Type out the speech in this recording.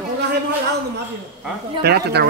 Espérate, te lo